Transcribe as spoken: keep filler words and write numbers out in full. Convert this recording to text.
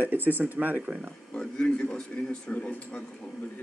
It's asymptomatic right now. But it didn't give us any history about alcohol.